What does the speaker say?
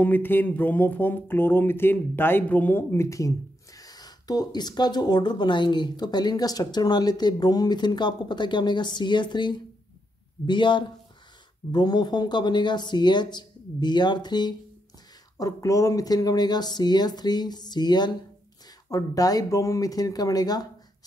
Methane, bromoform, chloromethane, dibromomethane. तो इसका जो ऑर्डर बनाएंगे तो पहले इनका स्ट्रक्चर बना लेते हैं। ब्रोमोमीथेन का आपको पता क्या बनेगा, CH3Br, bromoform का बनेगा CHBr3 और क्लोरोमीथेन का बनेगा CH3Cl और डाइब्रोमोमीथेन का बनेगा।